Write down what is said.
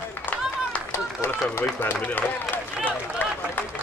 We'll have to have a replay in a minute, I think.